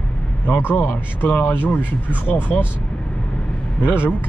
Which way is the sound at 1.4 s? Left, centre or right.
Left.